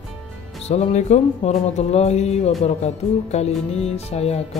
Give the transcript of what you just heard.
Assalamualaikum warahmatullahi wabarakatuh. Kali ini saya akan